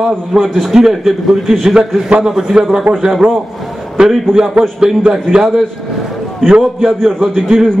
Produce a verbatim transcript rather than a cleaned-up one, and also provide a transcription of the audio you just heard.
Άθροισμα της κύριας και επικουρικής σύνταξης πάνω από χίλια τριακόσια ευρώ, περίπου διακόσιες πενήντα χιλιάδες, η όποια διορθωτική ρύθμιση.